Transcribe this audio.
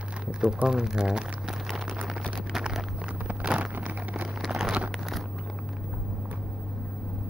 ตัวกล้องครับ